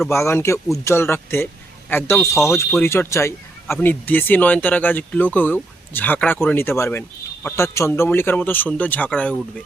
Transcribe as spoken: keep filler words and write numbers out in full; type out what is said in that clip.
বাগানকে উজ্জ্বল রাখতে একদম সহজ পরিচর্যায় আপনি দেশি নয়নতারা গাছগুলোকেও ঝাঁকড়া করে নিতে পারবেন, অর্থাৎ চন্দ্রমল্লিকার মতো সুন্দর ঝাঁকড়া হয়ে উঠবে।